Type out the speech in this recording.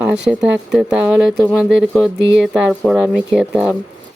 পাশে থাকতে তাহলে তোমাদেরকেও দিয়ে তারপর আমি খেতাম।